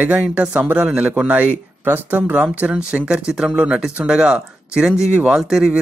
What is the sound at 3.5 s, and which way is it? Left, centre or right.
Speech, centre.